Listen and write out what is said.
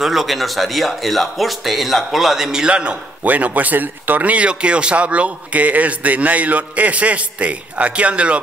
Es lo que nos haría el ajuste en la cola de Milano. Bueno, pues el tornillo que os hablo, que es de nylon, es este. Aquí donde lo